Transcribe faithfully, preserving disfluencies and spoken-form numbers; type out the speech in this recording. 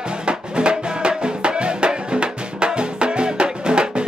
(no speech)